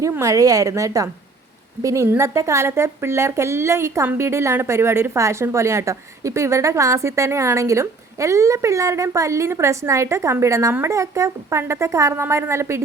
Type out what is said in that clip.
മഴയായിരുന്നു കേട്ടോ. പിന്നെ ഇന്നത്തെ കാലത്തെ പിള്ളേർക്കെല്ലാം ഈ കമ്പിയിടലാണ് പരിപാടി, ഒരു ഫാഷൻ പോലെയാണ് കേട്ടോ. ഇപ്പോൾ ഇവരുടെ ക്ലാസ്സിൽ തന്നെ ആണെങ്കിലും എല്ലാ പിള്ളേരുടെയും പല്ലിന് പ്രശ്നമായിട്ട് കമ്പിയിടാം. നമ്മുടെയൊക്കെ പണ്ടത്തെ കാരണവന്മാർ നല്ല